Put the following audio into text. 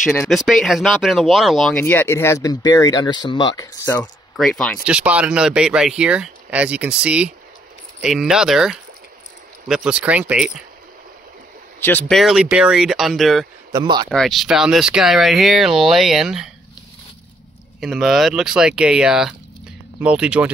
And this bait has not been in the water long, and yet it has been buried under some muck. So great find. Just spotted another bait right here. As you can see, another lipless crankbait, just barely buried under the muck. All right, just found this guy right here laying in the mud. Looks like a multi-jointed